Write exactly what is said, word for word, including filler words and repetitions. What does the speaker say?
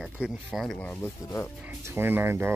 I couldn't find it when I looked it up. twenty-nine dollars.